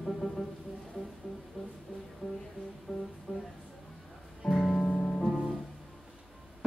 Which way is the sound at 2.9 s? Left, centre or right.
Left.